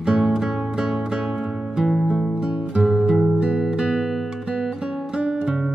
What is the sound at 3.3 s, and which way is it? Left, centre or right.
Music, right.